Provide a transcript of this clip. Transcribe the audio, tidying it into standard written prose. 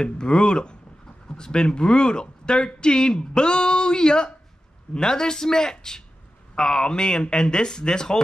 Been brutal. It's been brutal. 13, booyah! Another smatch. Oh man, and this whole